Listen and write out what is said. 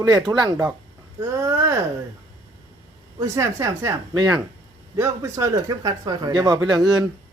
ทุเรศทุลังดอก เออโอ้ยแซมแซมแซม ไม่ยัง เดี๋ยวไปซอยเหลือเข้มขัดซอยข่อย อย่าบอกไปเรื่องอื่น